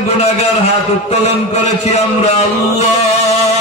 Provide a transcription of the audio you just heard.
গুনাহগার হাত উত্তোলন করেছি আমরা আল্লাহ।